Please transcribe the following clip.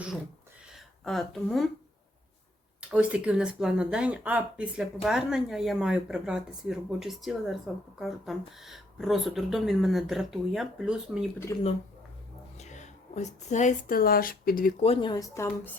Тому ось такий у нас план на день. А після повернення я маю прибрати свій робочий стіл. Зараз вам покажу, там просто дурдом, він мене дратує. Плюс мені потрібно ось цей стелаж, підвіконня, ось там.